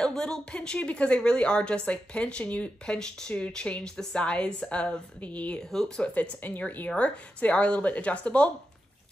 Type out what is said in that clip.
A little pinchy because they really are just like pinch, and you pinch to change the size of the hoop so it fits in your ear. So they are a little bit adjustable.